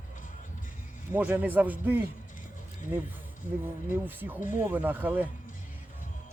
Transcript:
Може, не завжди, не у всіх умовинах, але.